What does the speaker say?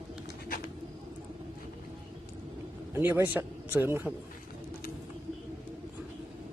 อันนี้ไว้เสริมนะครับ